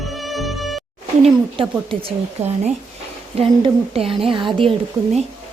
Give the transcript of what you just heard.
ഇനി മുട്ട പൊട്ടിച്ച് വെക്കുകയാണ്. 2 മുട്ടയാണ് ആദ്യം എടുക്കുന്നത്.